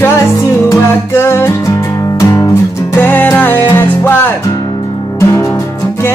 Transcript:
Tries to act good, then I ask why.